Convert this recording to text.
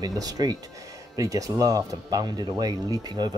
in the street, but he just laughed and bounded away, leaping over